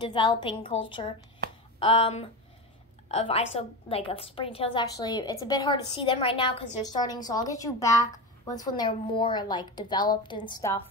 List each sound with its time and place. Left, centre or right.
0.0 s a woman's voice: centre
1.8 s a woman's voice: left